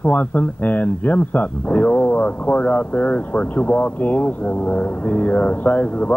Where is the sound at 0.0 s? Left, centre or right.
Left.